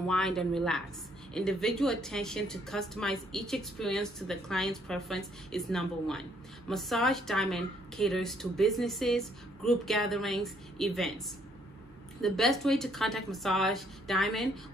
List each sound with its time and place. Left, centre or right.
0.0 s a woman's voice: centre